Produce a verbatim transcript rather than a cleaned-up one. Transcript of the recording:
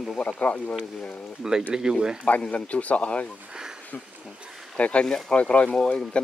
ប្រវត្តិអាក្រក់យូរហើយវា លេខលះយូរហ៎ បាញ់ឡើងជ្រុះសក់ហើយតែឃើញអ្នកក្រោយក្រោយមកអីខ្ញុំ។